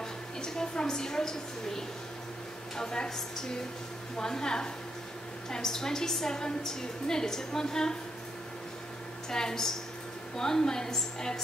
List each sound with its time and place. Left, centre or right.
0.4 s a woman's voice: centre
9.3 s a woman's voice: centre